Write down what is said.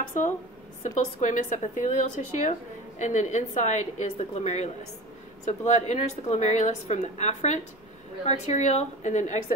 Capsule, simple squamous epithelial tissue, and then inside is the glomerulus. So blood enters the glomerulus from the afferent arteriole and then exit.